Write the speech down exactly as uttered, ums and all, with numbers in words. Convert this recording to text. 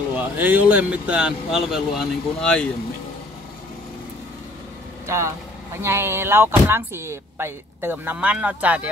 Ei ole mitään palvelua niin kuin aiemmin. จ้าพ่อใหญ่เรากำลังสิไปเติมน้ำมันเนาะจ้าเดี๋ยว